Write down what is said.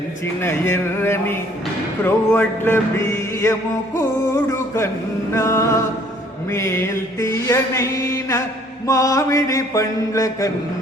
దంచిన ఎర్రని క్రొవ్వడ్ల బియ్యము కూడు కన్నా మేల్తీయనైన మామిడి పండ్ల కన్నా.